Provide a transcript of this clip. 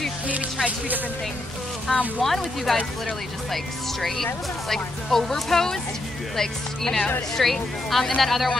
Maybe try two different things. One with you guys literally just like straight, like overposed, like, you know, straight. And that other one.